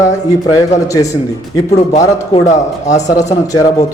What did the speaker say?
ఈ ప్రయోగాలు చేసింది. ఇప్పుడు భారత్ కూడా ఆ సరసన చేరబోతుంది.